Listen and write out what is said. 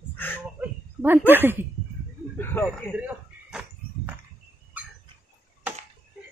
Bantay. Okay.